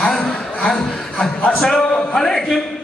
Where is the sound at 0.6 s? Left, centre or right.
Centre.